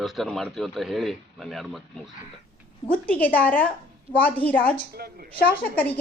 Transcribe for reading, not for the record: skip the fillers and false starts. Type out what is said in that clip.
ವ್ಯವಸ್ಥೆಯನ್ನು ಮಾಡ್ತೀವಿ ಅಂತ ಹೇಳಿ ನಾನು ಎರಡು ಮಾತು ಮುಗಿಸ್ತೀನಿ. ಗುತ್ತಿಗೆದಾರ ವಾದಿರಾಜ್ ಶಾಸಕರಿಗೆ.